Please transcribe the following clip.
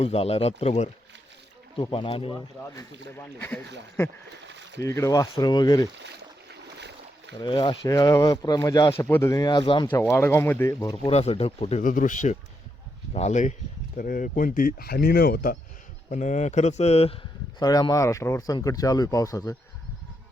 झाला रात्रभर तुफान आणि इकडे वासरं वगैरे. तर अशा म्हणजे अशा पद्धतीने आज आमच्या वाडगावमध्ये भरपूर असं ढगफुटीचं दृश्य झालंय. तर कोणती हानी न होता, पण खरंच सगळ्या महाराष्ट्रावर संकट चालू आहे पावसाचं.